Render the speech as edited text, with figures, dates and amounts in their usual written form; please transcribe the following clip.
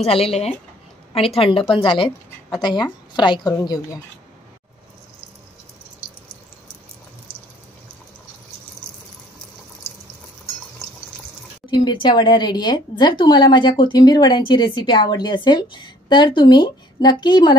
झालेले आहे आणि थंड पण झाले आहेत. आता ह्या फ्राय करून घेऊया. कोथिंबीरच्या वड्या रेडी आहेत. जर तुम्हाला माझ्या कोथिंबीर वड्यांची रेसिपी आवडली असेल तर तुम्ही नक्की मला